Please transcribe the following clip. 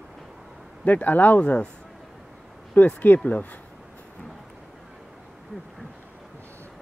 That allows us to escape love.